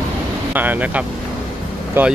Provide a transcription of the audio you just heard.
มานะครับ ก็